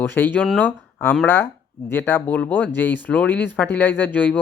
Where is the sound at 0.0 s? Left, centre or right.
Left.